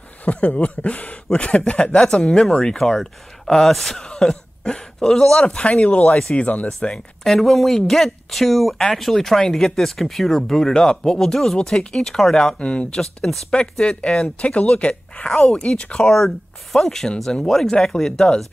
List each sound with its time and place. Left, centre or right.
0.2 s speech: left
7.2 s speech: centre
13.0 s speech: centre
13.5 s speech: left